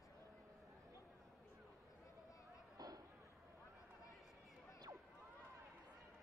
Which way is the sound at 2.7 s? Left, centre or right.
Right.